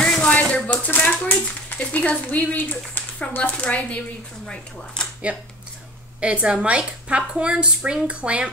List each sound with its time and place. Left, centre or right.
0.0 s rattle: centre
1.7 s speech: left
5.3 s a woman's voice: right